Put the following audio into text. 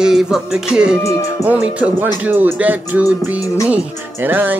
Gave up the kitty only to one dude, that dude be me. And I